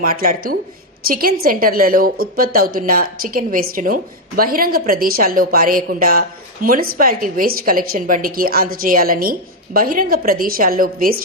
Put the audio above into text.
మాట్లాడుతూ చికెన్ సెంటర్లలో ఉత్పత్తి అవుతున్న చికెన్ వేస్టును బహిరంగ ప్రదేశాల్లో పారేయకుండా municipality waste collection బండికి అందజేయాలని, బహిరంగ ప్రదేశాల్లో వేస్ట్.